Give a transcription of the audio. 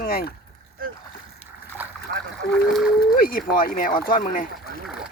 ไง อุ้ยอีพ่ออีแม่อ่อนซ้อนมึงเนี่ย